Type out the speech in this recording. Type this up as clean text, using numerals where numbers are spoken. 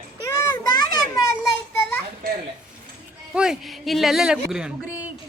ಇವಾಗ ದಾಳಿಂಬೆ ಎಲ್ಲ ಇತ್ತಲ್ಲ. ಓಯ್, ಇಲ್ಲೆಲ್ಲ. ಉಗ್ರಿ.